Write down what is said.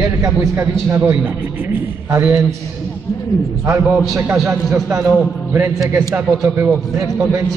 Wielka błyskawiczna wojna. A więc albo przekazani zostaną w ręce Gestapo, co było wbrew konwencji.